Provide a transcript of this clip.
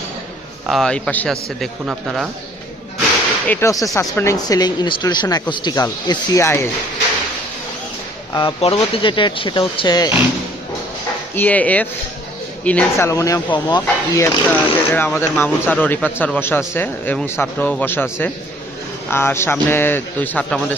এই পাশে আছে দেখুন আপনারা, এটা হচ্ছে suspending ceiling installation acoustical ACI। পরবর্তী যেটা সেটা হচ্ছে EAF, enhance aluminium formwork EF, যেটা আমাদের মামুন স্যার ও রিফাত স্যার বসা আছে এবং ছাত্র বসা আছে। আর সামনে দুই ছাত্র আমাদের।